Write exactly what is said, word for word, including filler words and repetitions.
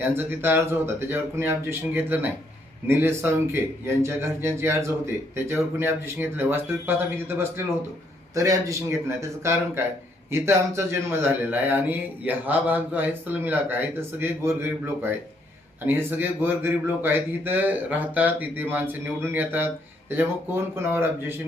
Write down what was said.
यांचा तिथं अर्ज होता, त्याच्यावर कुणी ऑब्जेक्शन घेतलं नाही. निलेश साळुंखे यांच्या घरच्यांचे अर्ज होते, त्याच्यावर कुणी ऑब्जेक्शन घेतलं नाही. वास्तविक पाहता मी तिथं बसलेलो होतो तरी ऑब्जेक्शन घेतलं नाही. त्याचं कारण काय? इथं आमचा जन्म झालेला आहे आणि या- हा भाग जो आहे स्लम इलाका आहे, इथं सगळे गोरगरीब लोक आहेत आणि हे सगळे गोरगरीब लोक आहेत, इथं राहतात, इथे माणसे निवडून येतात. त्याच्यामुळे कोण कोणावर ऑब्जेक्शन.